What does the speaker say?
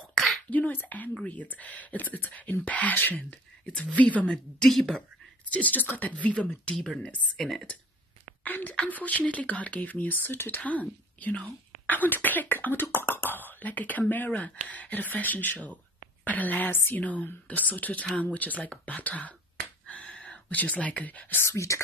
You know, it's angry. It's impassioned. It's Viva Madiba. It's just got that Viva Madiba-ness in it. And unfortunately, God gave me a Sotho tongue, you know. I want to click. I want to like a camera at a fashion show. But alas, you know, the Sotho tongue, which is like butter, which is like a sweet.